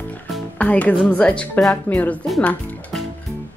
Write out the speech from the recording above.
Aygazımızı açık bırakmıyoruz değil mi?